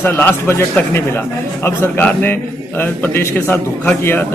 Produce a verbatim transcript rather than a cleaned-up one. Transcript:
Last budget तक नहीं मिला। अब सरकार ने प्रदेश के साथ धोखा किया।